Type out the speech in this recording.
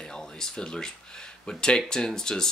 All these fiddlers would take tunes to